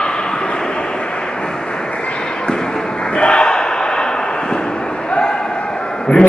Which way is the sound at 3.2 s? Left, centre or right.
Left.